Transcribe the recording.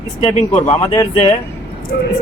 Stepping করব। আমাদের যে